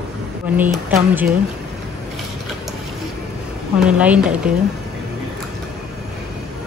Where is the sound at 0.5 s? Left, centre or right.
Centre.